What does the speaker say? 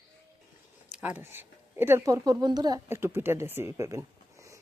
আর এটার পরপর বন্ধুরা একটু পিঠার রেসিপি পাবেন।